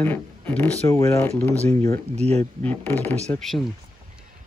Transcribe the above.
And do so without losing your DAB Plus reception.